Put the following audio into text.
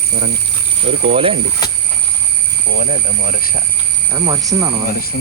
ഇറങ്ങി ഒരു കോലയുണ്ട്. കോലല്ല, മൊരശ. അത് മൊരശെന്നാണോ?